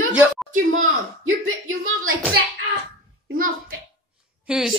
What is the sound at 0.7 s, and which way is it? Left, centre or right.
Speech, right.